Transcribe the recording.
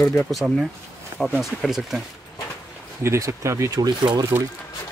भी आपको सामने है, आप यहाँ से खरीद सकते हैं। ये देख सकते हैं आप, ये चूड़ी, फ्लावर चूड़ी।